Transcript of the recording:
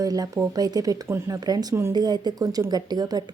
ఇలా పోపు అయితే పెట్టుకుంటున్నా ఫ్రెండ్స్. ముందుగా అయితే కొంచెం గట్టిగా.